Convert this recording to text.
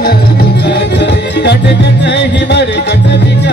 Cut cut ही मर cut.